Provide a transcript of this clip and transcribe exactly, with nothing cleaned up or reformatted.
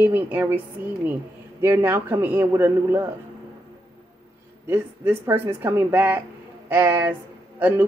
Giving and receiving. They're now coming in with a new love. This, this person is coming back as a new